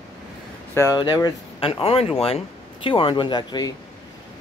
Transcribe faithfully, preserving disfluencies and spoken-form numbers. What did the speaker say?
So there was an orange one, two orange ones actually.